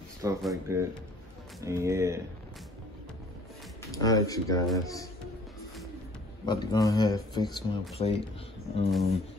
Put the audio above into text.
Stuff like that. And yeah. Alright, you guys. About to go ahead and fix my plate.